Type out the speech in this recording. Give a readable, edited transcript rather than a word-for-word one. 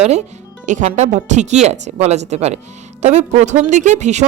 এখানটা ঠিকই আছে বলা যেতে পারে। তবে প্রথম দিকে ভীষণ।